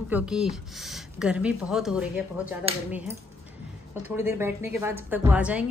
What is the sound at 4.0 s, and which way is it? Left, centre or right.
A woman's voice, centre.